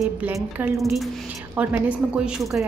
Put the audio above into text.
Blend कर लूँगी। और मैंने इसमें कोई शुगर